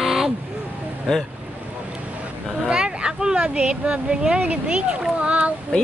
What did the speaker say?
Ntar aku mau beli mobilnya di Beach Walk.